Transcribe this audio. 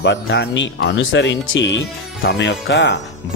అబద్ధాన్ని అనుసరించి తమ యొక్క